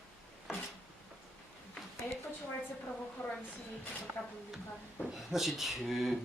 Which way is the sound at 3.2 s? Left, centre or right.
Left.